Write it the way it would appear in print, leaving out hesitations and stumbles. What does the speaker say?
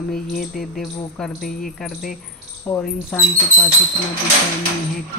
हमें ये दे दे, वो कर दे, ये कर दे। और इंसान के पास इतना भी टाइम नहीं है कि।